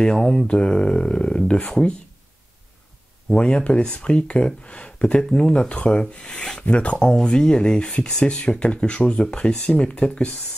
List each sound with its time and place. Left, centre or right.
0.0 s speech: centre
3.3 s speech: centre
6.6 s speech: left
7.0 s speech: centre